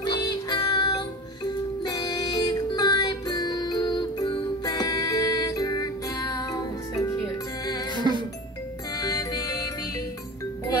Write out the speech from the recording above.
Meow, make my boo-boo better now. Looks so cute. Baby.